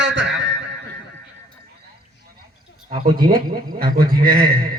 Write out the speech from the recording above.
કાકો જીવે? કાકો જીવે હે.